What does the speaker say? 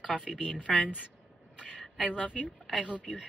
Coffee bean friends. I love you. I hope you